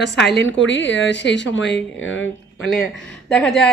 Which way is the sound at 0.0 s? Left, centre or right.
Left.